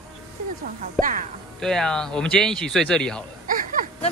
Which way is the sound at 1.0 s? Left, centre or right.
Centre.